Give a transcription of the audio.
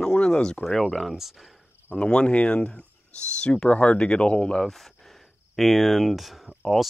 One of those grail guns. On the one hand, super hard to get a hold of, and also